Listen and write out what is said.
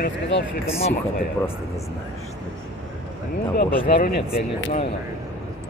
Рассказал, что это мама Ксюха, ты твоя. просто не знаешь. Ну да, базару нет, я не знаю.